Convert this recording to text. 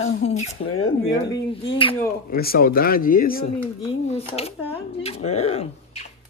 Meu lindinho. É saudade isso? Meu lindinho, saudade. É.